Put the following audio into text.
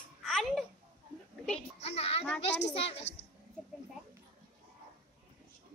And west sir, west. చెప్పండి sir.